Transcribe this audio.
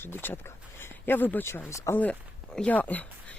Дівчатка, я вибачаюсь, але я.